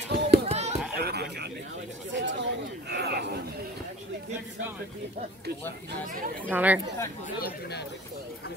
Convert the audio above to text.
Connor.